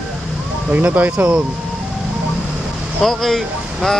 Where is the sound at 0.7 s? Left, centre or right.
Right.